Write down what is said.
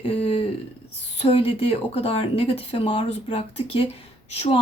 söyledi, o kadar negatife maruz bıraktı ki şu